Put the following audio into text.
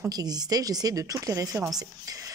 qui existaient, j'essayais de toutes les référencer.